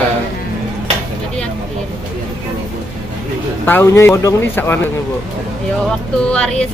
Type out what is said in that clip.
Jadi yakin. Tahunya bodong ni sak mano, Bu? Yo, waktu hari.